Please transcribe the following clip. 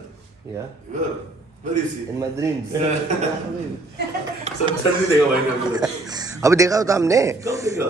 Yeah. Where? Where is he? In my dreams. Sunset नहीं देखा भाई ने अभी तक। अभी देखा होता हमने। कब देखा?